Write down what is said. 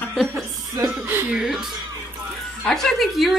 That's so cute. Actually, I think you were